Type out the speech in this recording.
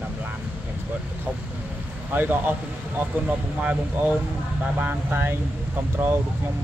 ឡាន Expert ធំហើយក៏អរគុណដល់ពុកម៉ែបងប្អូនដែលបានតែងគ្រប់គ្រងរូបខ្ញុំ។